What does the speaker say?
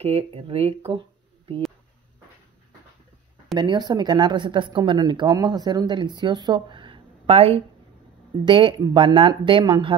Qué rico. Bienvenidos a mi canal Recetas con Verónica. Vamos a hacer un delicioso pie de banana, de manjar.